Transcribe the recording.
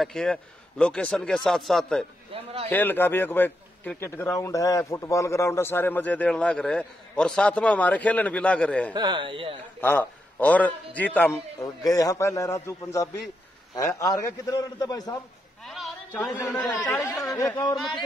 रखी है। लोकेशन के साथ साथ खेल का भी एक भाई क्रिकेट ग्राउंड है, फुटबॉल ग्राउंड है, सारे मजे देने लग रहे हैं और साथ में हमारे खेलन भी लग रहे हैं। हाँ, और जीत हम गए हैं पहले राजू पंजाबी है, हार गए। कितने रन थे भाई साहब? 40 रन। एक ओवर में।